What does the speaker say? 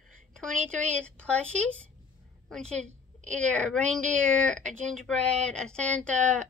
23 is plushies, which is either a reindeer, a gingerbread, a Santa,